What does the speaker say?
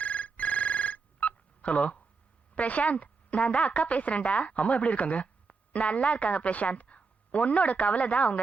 Hello Prashanth, நான் தான் அக்கா பேசுறேன்டா. அம்மா எப்படி இருக்காங்க? நல்லா இருக்காங்க பிரசாந்த். உன்னோட கவலை தான் அவங்க.